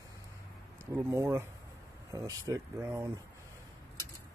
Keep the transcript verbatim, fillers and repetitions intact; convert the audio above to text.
A little more on a stick ground.